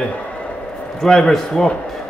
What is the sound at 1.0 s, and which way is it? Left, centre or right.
Speech, centre.